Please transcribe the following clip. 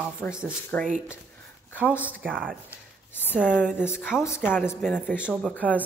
Offers this great cost guide. So this cost guide is beneficial because